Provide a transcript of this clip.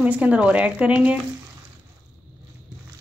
हम इसके अंदर और ऐड करेंगे।